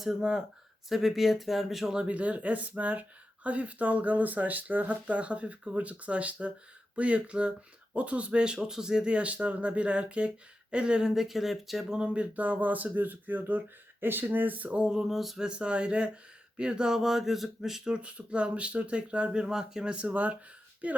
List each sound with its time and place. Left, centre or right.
0.9 s speech: centre
2.0 s speech: right; by 9.0 s centre
9.0 s speech: right
11.1 s speech: centre
11.9 s speech: right
14.0 s speech: right
14.7 s speech: right
14.9 s speech: centre
15.4 s speech: right; by 17.8 s centre
17.8 s speech: right
19.4 s speech: centre
19.9 s speech: right